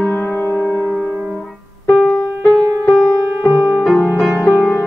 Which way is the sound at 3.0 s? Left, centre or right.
Left.